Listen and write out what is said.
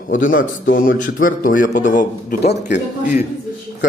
11.04 я подавав додатки і.